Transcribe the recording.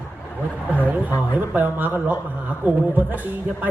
โอ้ยหาย หายมันไปมาก็เลาะมาหากู กูมันก็ดีจะไป